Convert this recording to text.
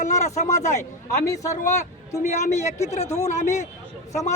चालणारा समाज आहे. आम्ही सर्व तुम्ही आम्ही एकत्रित होऊन आम्ही समाज.